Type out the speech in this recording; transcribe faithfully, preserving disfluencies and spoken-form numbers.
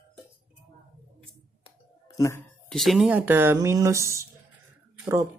Nah, di sini ada minus.